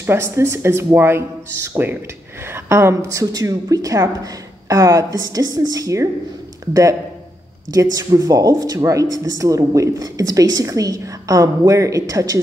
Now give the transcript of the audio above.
Express this as y squared. So to recap, this distance here that gets revolved, right, this little width, it's basically where it touches.